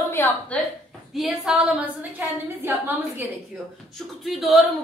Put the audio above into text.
Mu yaptık diye sağlamasını kendimiz yapmamız gerekiyor. Şu kutuyu doğru mu